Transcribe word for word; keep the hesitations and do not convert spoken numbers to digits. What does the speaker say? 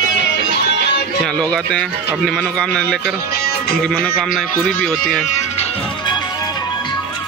यहाँ लोग आते हैं अपनी मनोकामना लेकर, उनकी मनोकामनाएं पूरी भी होती हैं।